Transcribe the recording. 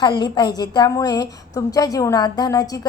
खाल्ली पाहिजे. त्यामुळे तुमच्या जीवनात धनाची.